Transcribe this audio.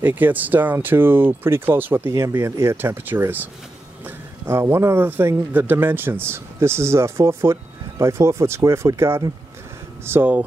It gets down to pretty close what the ambient air temperature is. One other thing, the dimensions. This is a 4 foot by 4 foot square foot garden. So